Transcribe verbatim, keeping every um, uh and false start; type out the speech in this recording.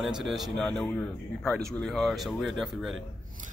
Into this, you know, I know we were we practiced really hard, so we are definitely ready.